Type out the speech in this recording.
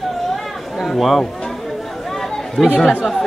Waw. 12 ans. Men ki klas w ap fè?